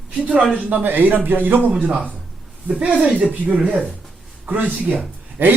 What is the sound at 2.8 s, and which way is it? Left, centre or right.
A man's voice, right.